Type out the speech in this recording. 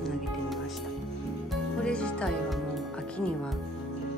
つなげてみました。これ自体はもう秋には。